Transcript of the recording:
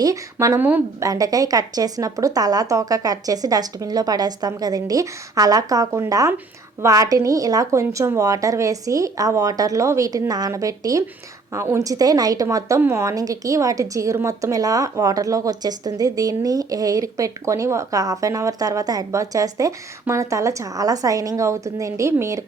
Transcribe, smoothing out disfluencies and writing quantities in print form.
మనము బెండకాయ కట్ చేసినప్పుడు తల తోక కట్ చేసి డస్ట్బిన్లో పడేస్తాం కదండి. అలా కాకుండా వాటిని ఇలా కొంచెం వాటర్ వేసి ఆ వాటర్లో వీటిని నానబెట్టి ఉంచితే నైట్ మొత్తం మార్నింగ్కి వాటి జిగురు మొత్తం ఇలా వాటర్లోకి వచ్చేస్తుంది. దీన్ని హెయిర్కి పెట్టుకొని ఒక half an hour తర్వాత హెడ్ బాత్ చేస్తే మన తల చాలా షైనింగ్ అవుతుందండి. మీరు.